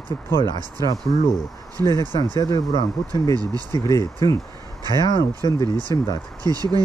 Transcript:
Pearl, Astra Blue, 실내 색상 Saddle Brown, Cotton Beige, Misty Gray 등 다양한 옵션들이 있습니다. 특히.